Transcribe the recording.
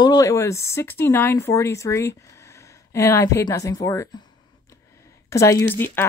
Total, it was $69.43, and I paid nothing for it because I used the